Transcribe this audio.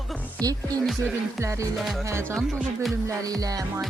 Yepyeni görüntüleriyle, heyecan dolu bölümleriyle.